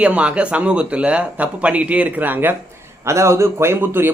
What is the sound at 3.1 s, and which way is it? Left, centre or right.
A man's voice, right.